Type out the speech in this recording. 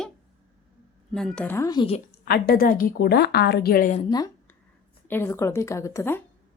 ನಂತರ ಹೀಗೆ ಅಡ್ಡದಾಗಿ ಕೂಡ 6 ಗೆಳೆಯನ್ನು ಎಳೆದುಕೊಳ್ಬೇಕಾಗುತ್ತದೆ.